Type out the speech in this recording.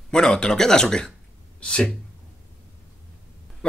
Bueno, ¿te lo quedas o qué? Sí.